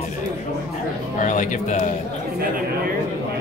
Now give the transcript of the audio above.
Or like if the. And then I'm here.